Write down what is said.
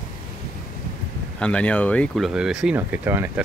Han dañado vehículos de vecinos que estaban estacionados.